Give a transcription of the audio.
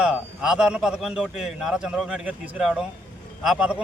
ఆదరణ పథకం ఒకటి నారా చంద్రబాబు నాయుడు గారు తీసుకురావడం, ఆ పథకం.